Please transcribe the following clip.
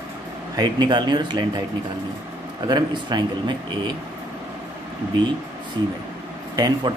Height निकालनी है और स्लैंट हाइट निकालनी है। अगर हम इस ट्राइंगल में A B C में tan 45।